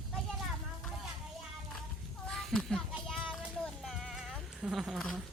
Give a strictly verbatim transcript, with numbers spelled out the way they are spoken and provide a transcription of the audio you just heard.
ไปฉลามมาบนจักรยานแล้ว เพราะว่าจักรยานมันหล่นน้ำ